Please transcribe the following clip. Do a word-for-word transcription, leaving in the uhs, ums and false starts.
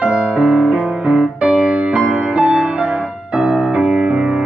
(no speech)